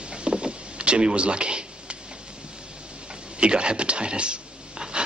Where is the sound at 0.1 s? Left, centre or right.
Right.